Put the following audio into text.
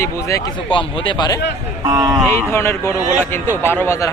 বুঝে কিছু কম হতে পারে। এই ধরনের গরুগুলা কিন্তু বারো বাজার।